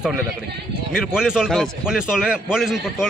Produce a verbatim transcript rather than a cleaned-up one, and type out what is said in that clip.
ఉండేది అక్కడికి. మీరు పోలీసు వాళ్ళతో పోలీసు వాళ్ళే పోలీసులు.